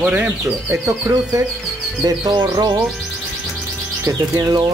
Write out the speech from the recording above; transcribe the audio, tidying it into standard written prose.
Por ejemplo, estos cruces de estos rojos, que se tienen los